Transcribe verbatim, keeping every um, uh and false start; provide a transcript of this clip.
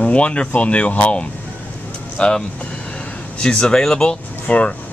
Wonderful new home. Um, she's available for.